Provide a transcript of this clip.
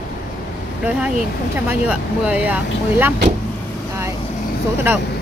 Đời 2000 bao nhiêu ạ? 10 15. Đấy, số tự động.